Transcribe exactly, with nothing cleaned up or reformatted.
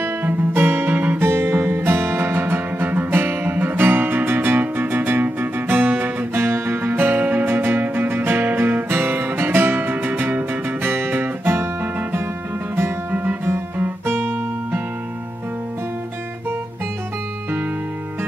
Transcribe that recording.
(no speech)